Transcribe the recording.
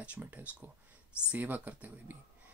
Attachment है उसको, सेवा करते हुए भी।